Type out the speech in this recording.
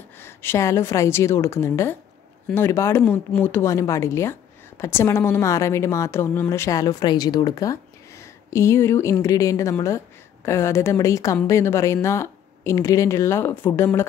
Shallow fry ചെയ്ത് കൊടുക്കുന്നുണ്ട്. എന്നാൽ ഒരുപാട് മൂത്ത് പോകാനും പാടില്ല. പച്ചമണം ഒന്ന് മാറാൻ വേണ്ടി മാത്രം ഒന്ന് നമ്മൾ ഷാലോ ഫ്രൈ ചെയ്ത് കൊടുക്കുക. ഈ ഒരു ഇൻഗ്രീഡിയൻറ്റ് നമ്മൾ, അതായത് നമ്മുടെ ഈ കമ്പ എന്ന് പറയുന്ന ഇൻഗ്രീഡിയന്റ് ഉള്ള ഫുഡ് നമ്മൾ